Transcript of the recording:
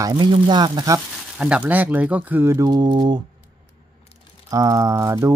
ายไม่ยุ่งยากนะครับ อันดับแรกเลยก็คือดู